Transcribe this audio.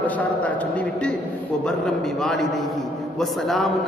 பஷாரத்தாக சொல்லிவிட்டு, ஒ பர்ரம்பி வாலிதைஹி வ சலாமுன்.